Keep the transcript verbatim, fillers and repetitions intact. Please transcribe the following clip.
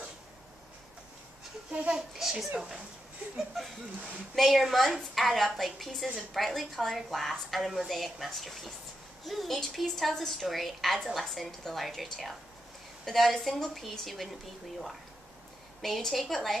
She's helping. May your months add up like pieces of brightly colored glass on a mosaic masterpiece. Each piece tells a story, adds a lesson to the larger tale. Without a single piece, you wouldn't be who you are. May you take what life